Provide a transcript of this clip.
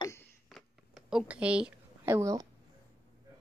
Okay, I will.